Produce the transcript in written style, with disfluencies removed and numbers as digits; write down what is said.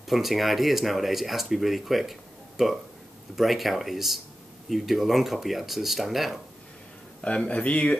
Punting ideas nowadays. It has to be really quick. But the breakout is you do a long copy ad to stand out. Have you